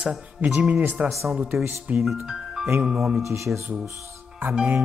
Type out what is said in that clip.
E de ministração do Teu Espírito, em o nome de Jesus. Amém.